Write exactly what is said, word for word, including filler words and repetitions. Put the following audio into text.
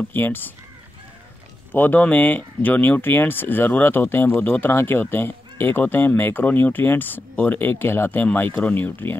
Nutrients. पौधों में जो न्यूट्रिएंट्स ज़रूरत होते हैं वो दो तरह के होते हैं, एक होते हैं मैक्रो न्यूट्रिएंट्स और एक कहलाते हैं माइक्रो न्यूट्रिएंट्स।